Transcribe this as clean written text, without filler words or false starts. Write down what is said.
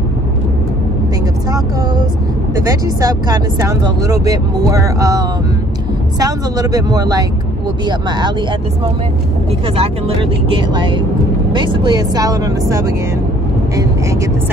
Thing of tacos. The veggie sub kind of sounds a little bit more, like will be up my alley at this moment, because I can literally get like basically a salad on the sub again and get the